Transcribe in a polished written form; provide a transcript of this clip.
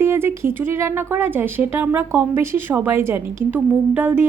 দিয়ে যে খিচুড়ি রান্না করা যায় সেটা আমরা কম বেশি সবাই জানি, কিন্তু মুগ ডাল দিয়ে